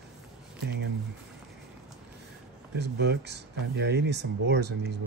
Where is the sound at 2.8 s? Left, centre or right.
Right.